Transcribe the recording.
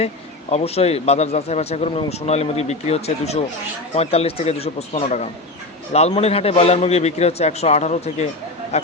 অবশ্যই বাজার যাচাই বাছাই করুন। এবং সোনালী মুরগি বিক্রি হচ্ছে 245 থেকে 255 টাকা। লালমনিরহাটে ব্রয়লার মুরগি বিক্রি হচ্ছে 118 থেকে।